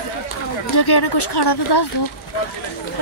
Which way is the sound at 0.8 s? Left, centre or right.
Left.